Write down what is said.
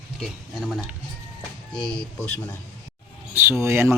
Okay, ano mo na. I-post mo na. So, yan mga